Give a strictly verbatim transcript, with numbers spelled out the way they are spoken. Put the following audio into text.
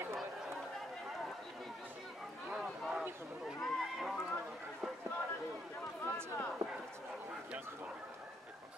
Bianco.